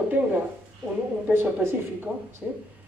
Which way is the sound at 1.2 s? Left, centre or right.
Right.